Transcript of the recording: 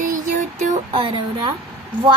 You too, Aurora.